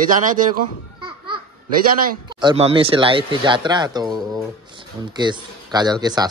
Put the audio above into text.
ले जाना है तेरे को, ले जाना है। और मम्मी से लाई थी जात्रा, तो उनके काजल के सास।